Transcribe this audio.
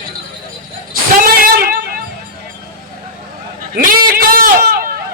సమయం మీకు.